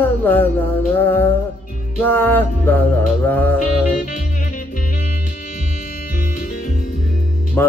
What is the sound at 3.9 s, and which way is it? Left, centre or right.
Music, left.